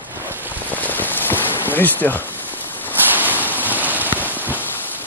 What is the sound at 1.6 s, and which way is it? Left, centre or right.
Speech, left.